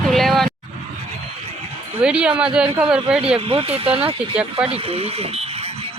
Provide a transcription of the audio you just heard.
લેવાનું. વિડીયોમાં જોઈને ખબર પડી કે બુટી તો નથી, ક્યાંક પડી ગઈ છે.